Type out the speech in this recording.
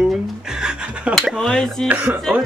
Thôi gì? Ôi.